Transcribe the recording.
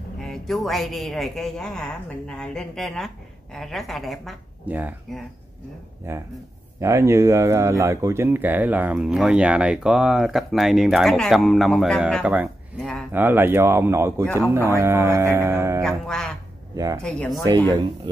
Chú quay đi rồi cái giá hả mình lên trên đó rất là đẹp mắt. Dạ. Dạ. Đó, như lời cô Chính kể là ngôi nhà này có cách nay niên đại 100 năm rồi các bạn. Đó là do ông nội cô Chính qua xây dựng.